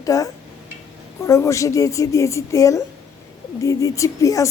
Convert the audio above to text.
এটা করে বসিয়ে দিয়েছি, দিয়েছি তেল, দিয়ে দিচ্ছি পেঁয়াজ।